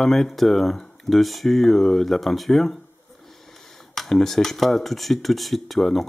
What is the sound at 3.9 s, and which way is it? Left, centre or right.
Speech, centre.